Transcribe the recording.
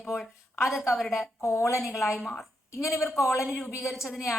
അതൊക്കെ അവരുടെ കോളനികളായി മാറും. ഇങ്ങനെ ഇവർ കോളനി രൂപീകരിച്ചതിനെയാണ്.